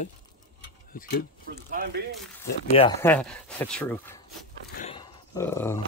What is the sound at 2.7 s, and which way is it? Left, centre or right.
Speech, centre.